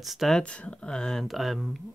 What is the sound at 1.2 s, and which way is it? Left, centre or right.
Speech, centre.